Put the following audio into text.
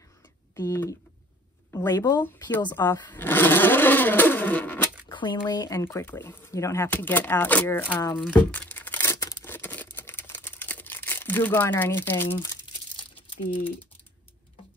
The label peels off cleanly and quickly. You don't have to get out your Goo Gone or anything. The